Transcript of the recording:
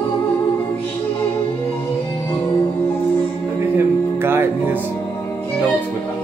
Look at him guiding his notes with.